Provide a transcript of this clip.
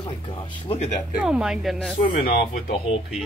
Oh my gosh, look at that thing. Oh my goodness. Swimming off with the whole piece.